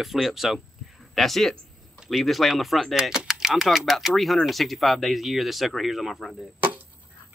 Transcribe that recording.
Flip. So that's it. Leave this lay on the front deck. I'm talking about 365 days a year. This sucker here is on my front deck.